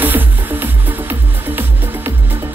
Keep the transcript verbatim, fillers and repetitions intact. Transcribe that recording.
(no speech)